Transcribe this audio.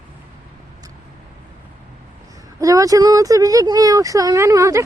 Acaba çalım atabilecek mi yoksa Ömer mi alacak?